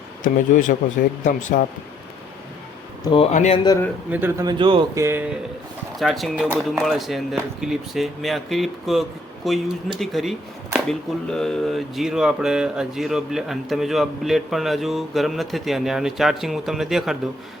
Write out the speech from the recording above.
તમે જોઈ શકો છો, એકદમ સાફ. તો આની અંદર મિત્રો, તમે જુઓ કે ચાર્જિંગ ને એવું બધું મળે છે. અંદર ક્લિપ છે. મેં આ ક્લિપ કોઈ યુઝ નથી કરી, બિલકુલ જીરો. આપણે આ જીરો બ્લેડ. અને તમે જો, આ બ્લેડ પણ હજુ ગરમ નથી થતી. અને આની ચાર્જિંગ હું તમને દેખાડી દઉં.